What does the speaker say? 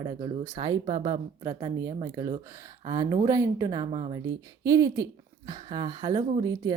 ಸಾಯಿಬಾಬಾ ವ್ರತ ನಿಯಮಗಳು, 108 ನಾಮಾವಳಿ, ಈ ರೀತಿ ಹಲವು ರೀತಿಯ.